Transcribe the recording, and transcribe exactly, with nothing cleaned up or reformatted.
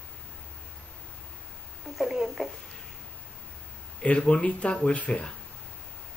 Inteligente. ¿Es bonita o es fea?